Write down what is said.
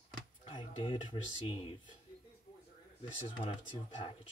I did receive, this is one of two packages.